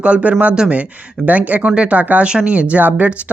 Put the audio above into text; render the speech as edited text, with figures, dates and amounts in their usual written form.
প্রকল্পের মাধ্যমে ব্যাংক অ্যাকাউন্টে টাকা আসা নিয়ে যে আপডেটসটা।